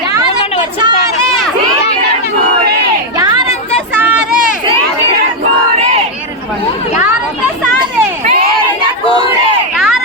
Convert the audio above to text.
யார் அந்த சாரு? யார் அந்த சாரு? யார் அந்த சாரு? யார்?